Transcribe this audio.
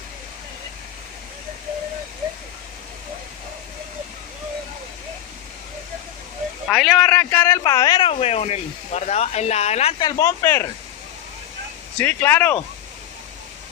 Ahí le va a arrancar el babero, weón. El adelante el bumper. Sí, claro.